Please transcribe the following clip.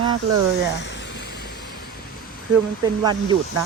มากเลยอ่ะ คือมันเป็นวันหยุดนะ